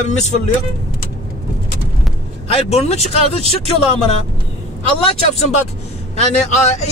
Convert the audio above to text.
Abimiz fırlıyor. Hayır, burnunu çıkardı, çık yola amına. Allah çarpsın bak. Yani.